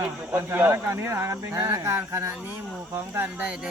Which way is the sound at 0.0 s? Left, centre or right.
Right.